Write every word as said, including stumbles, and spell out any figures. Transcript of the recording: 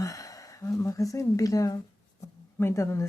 Магазин біля Майдану.